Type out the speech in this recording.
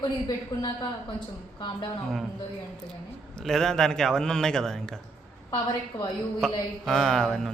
ఇది పెట్టుకున్నాక కొంచెం కామ్ డౌన్ అవుతుందో ఏంటో కానీ. లేదా దానికి అవన్నీ ఉన్నాయి కదా ఇంకా. పవర్ ఎక్కువ, యూవీ లైట్. అవన్నీ.